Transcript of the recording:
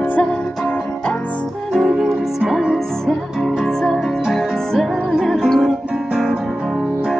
Остановилось мое сердце, замерло.